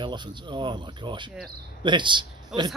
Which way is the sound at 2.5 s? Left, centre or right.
Centre.